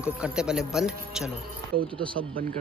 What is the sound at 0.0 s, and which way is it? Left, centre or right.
Speech, centre.